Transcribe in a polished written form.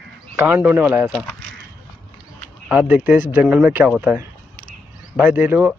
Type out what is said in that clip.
कांड होने वाला है ऐसा। आज देखते हैं इस जंगल में क्या होता है। भाई देख लो।